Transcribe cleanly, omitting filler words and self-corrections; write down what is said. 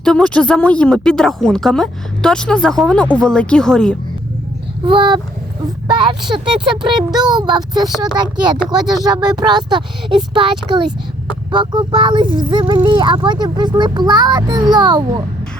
Тому що, за моїми підрахунками, точно заховано у Великій горі. Вперше ти це придумав. Це що таке? Ти хочеш, щоб ми просто іспачкались, покупались в землі, а потім пішли плавати знову?